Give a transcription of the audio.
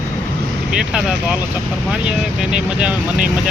બેઠા હતા તો હાલો ચક્કર મારીએ કે એને મજા આવે, મને મજા.